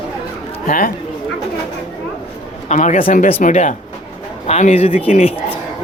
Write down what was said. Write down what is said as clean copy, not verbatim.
হ্যাঁ, আমার কাছে আমি বেশ মইটা আমি যদি কিনি।